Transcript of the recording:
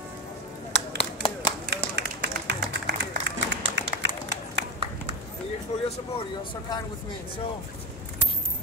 Thank you for your support. You're so kind with me. So.